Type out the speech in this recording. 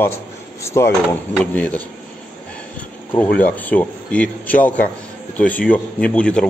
Вставил он, вернее, этот кругляк, все. И чалка, то есть ее не будет рвать.